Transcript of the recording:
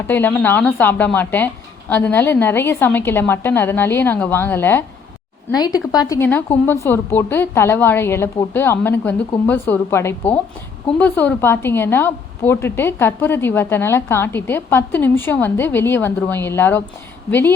மட்டும் இல்லாமல் நானும் சாப்பிட மாட்டேன். அதனால நிறைய சமைக்கலை மட்டன், அதனாலேயே நாங்கள் வாங்கலை. நைட்டுக்கு பார்த்தீங்கன்னா கும்பம் சோறு போட்டு தலைவாழை இலை போட்டு அம்மனுக்கு வந்து கும்பசோறு படைப்போம். கும்பசோறு பார்த்தீங்கன்னா போட்டுட்டு கற்பூர தீபத்தினால காட்டிட்டு 10 நிமிஷம் வந்து வெளியே வந்துடுவோம் எல்லாரும். வெளியே.